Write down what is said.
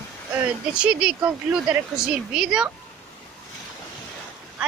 Decido di concludere così il video.